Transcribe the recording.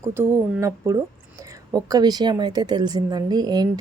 వెతుకుతూ ఉన్నప్పుడు ఒక్క విషయం అయితే తెలిసిందండి. ఏంటి?